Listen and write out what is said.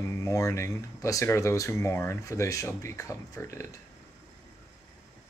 Mourning. Blessed are those who mourn, for they shall be comforted.